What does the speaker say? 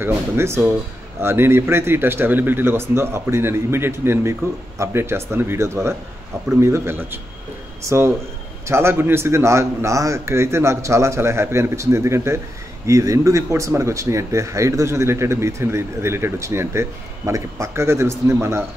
ఉంటుంది. సో నేను ఎప్పుడైతే ఈ టెస్ట్ అవైలబిలిటీలోకి వస్తుందో అప్పుడు నేను ఇమీడియట్లీ మీకు అప్డేట్ చేస్తాను వీడియో ద్వారా, అప్పుడు మీరు వెళ్ళొచ్చు. సో చాలా గుడ్ న్యూస్ ఇది. నాకైతే నాకు చాలా చాలా హ్యాపీగా అనిపించింది. ఎందుకంటే ఈ రెండు రిపోర్ట్స్ మనకు వచ్చినాయి అంటే, hydrogen related, methane related వచ్చినాయి అంటే మనకి పక్కగా తెలుస్తుంది మన.